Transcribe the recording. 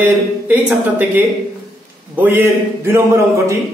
এই চ্যাপ্টার থেকে বইয়ের 2 নম্বর অঙ্কটি।